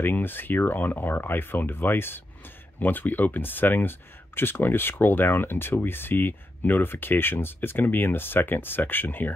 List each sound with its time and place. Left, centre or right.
0.0 s speech: left